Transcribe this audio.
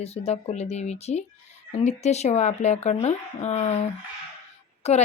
सुद्धा कुलदेवीची नित्यसेवा आपल्याकडनं.